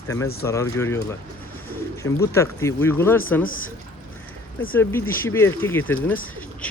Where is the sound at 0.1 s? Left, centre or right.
Centre.